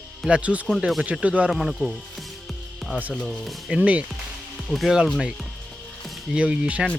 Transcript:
ఇలా చూసుకుంటే ఒక చెట్టు ద్వారా మనకు అసలు ఎన్ని ఉపయోగాలు ఉన్నాయి. ఈ విషయాన్ని.